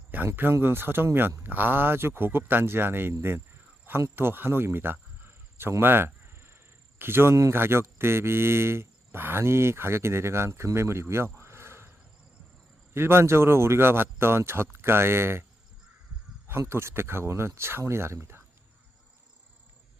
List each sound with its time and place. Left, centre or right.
0.3 s speech: right
5.8 s a sound: right
7.0 s a man's voice: right
16.5 s a man's voice: right